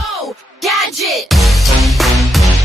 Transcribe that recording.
Gadget!